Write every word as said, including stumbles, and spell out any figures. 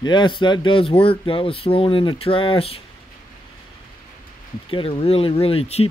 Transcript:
Yes, that does work. That was thrown in the trash. It's got a really, really cheap.